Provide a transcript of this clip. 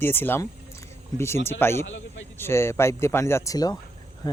দিয়েছিলাম, 20 ইঞ্চি পাইপ, সে পাইপ দিয়ে পানি যাচ্ছিল।